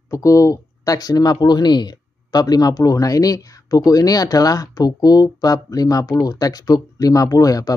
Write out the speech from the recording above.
Buku teks 50 ini, bab 50. Nah, ini buku ini adalah buku bab 50, textbook 50 ya, bab.